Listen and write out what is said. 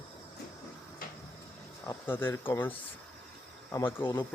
আপনাদের কমেন্টস আমাকে।